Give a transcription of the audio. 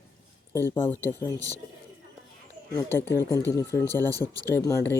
Help ಆಗುತ್ತೆ friends. ಮತ್ತೆ ಕೇಳ್ಕೊತೀನಿ ಫ್ರೆಂಡ್ಸ್, ಎಲ್ಲ ಸಬ್ಸ್ಕ್ರೈಬ್ ಮಾಡಿರಿ.